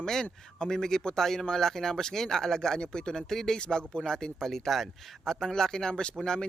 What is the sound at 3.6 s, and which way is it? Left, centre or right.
A man's voice, left.